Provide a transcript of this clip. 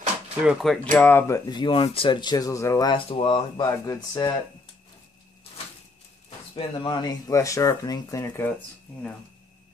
Do a quick job, but if you want a set of chisels that'll last a while, you buy a good set. Spend the money, less sharpening, cleaner cuts, you know.